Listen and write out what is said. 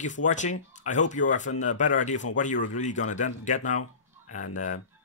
You for watching. I hope you have a better idea of what you're really gonna get now. And.